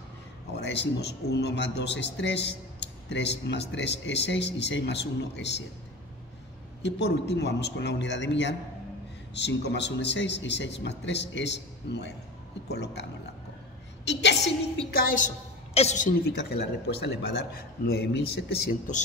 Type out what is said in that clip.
Ahora decimos 1 más 2 es 3, 3 más 3 es 6 y 6 más 1 es 7. Y por último vamos con la unidad de millar. 5 más 1 es 6 y 6 más 3 es 9. Y colocamos la coma. ¿Y qué significa eso? Eso significa que la respuesta les va a dar 9.700.